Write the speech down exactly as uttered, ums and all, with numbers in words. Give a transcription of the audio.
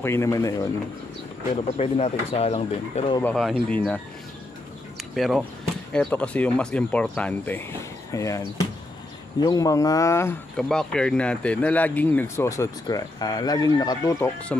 Okay naman na yun. Pero pwede natin isalang din. Pero baka hindi na. Pero eto kasi yung mas importante. Ayan. Yung mga kabackyard natin na laging nagso-subscribe, uh, laging nakatutok sa